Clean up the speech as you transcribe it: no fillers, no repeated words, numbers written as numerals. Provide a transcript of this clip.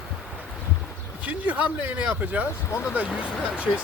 İkinci hamleyi ne yapacağız? Onda da yüzme şey.